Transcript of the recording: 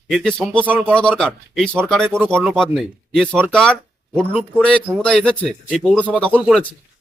এর যে সম্প্রসারণ করা দরকার, এই সরকারের কোনো কর্ণপাত নেই। যে সরকার ভোট লুট করে ক্ষমতায় এসেছে, এই পৌরসভা দখল করেছে।